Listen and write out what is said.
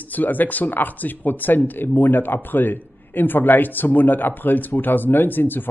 Zu 86% im Monat April im Vergleich zum Monat April 2019 zu.